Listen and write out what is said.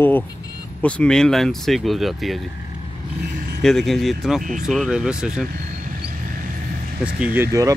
वो उस main line से गुजर जाती है जी। ये देखें जी, इतना खूबसूरत रेलवे स्टेशन इसकी ये जोरा।